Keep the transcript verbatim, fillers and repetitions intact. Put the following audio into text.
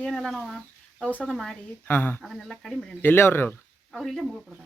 ಏನೆಲ್ಲ ನಾವು ಔಷಧ ಮಾಡಿ ಹಾಂ ಹಾಂ ಅದನ್ನೆಲ್ಲ ಕಡಿಮೆ ಮಾಡಿ. ಎಲ್ಲಿ ಅವ್ರಿ ಅವ್ರು? ಅವ್ರು ಇಲ್ಲೇ ಮುಗಿಬಿಡ್ತಾರೆ.